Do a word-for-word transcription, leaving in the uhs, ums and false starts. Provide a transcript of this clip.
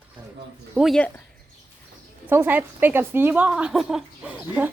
อู้เยอะ สงสัยเป็นกับสีบ่